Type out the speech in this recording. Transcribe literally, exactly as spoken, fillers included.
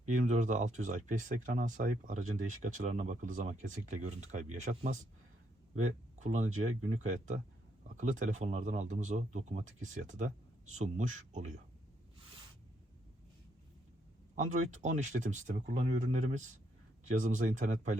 yirmi dörde altı yüz I P S ekrana sahip. Aracın değişik açılarına bakıldığı zaman kesinlikle görüntü kaybı yaşatmaz. Ve kullanıcıya günlük hayatta akıllı telefonlardan aldığımız o dokunmatik hissiyatı da sunmuş oluyor. Android on işletim sistemi kullanıyor ürünlerimiz. Cihazımıza internet paylaşımı